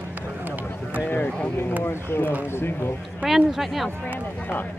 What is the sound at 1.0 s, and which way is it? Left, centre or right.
Speech, left.